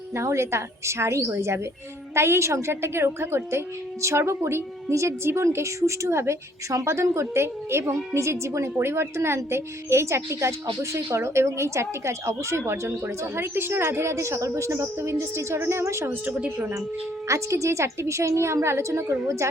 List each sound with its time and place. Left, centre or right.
0.1 s a woman's voice: right
17.2 s a woman's voice: right